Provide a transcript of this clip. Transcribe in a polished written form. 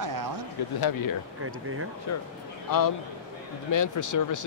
Hi, Alan. Good to have you here. Great to be here. Sure. The demand for services.